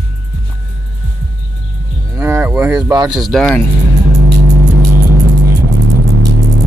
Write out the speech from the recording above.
Alright, well, his box is done.